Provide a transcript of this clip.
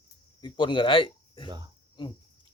พริกป่นก็ได้ บ่